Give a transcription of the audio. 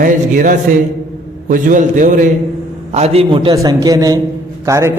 महेश गिरासे, उज्ज्वल देवरे आदी मोठ्या संख्येने कार्यकर्ते.